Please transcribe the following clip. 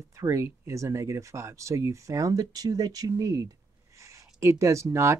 3 is a negative 5. So you found the two that you need. It does not